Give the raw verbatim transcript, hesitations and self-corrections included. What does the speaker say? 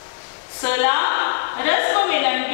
सला रस्म वेलांटी.